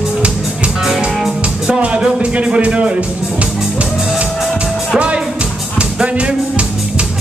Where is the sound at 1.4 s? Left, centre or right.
Right.